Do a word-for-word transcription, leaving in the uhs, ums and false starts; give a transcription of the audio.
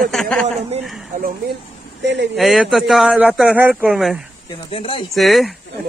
Llegamos a los mil, a los mil televidentes. Ey, esto está, va a estar hardcore, man. Que nos den ray. Sí.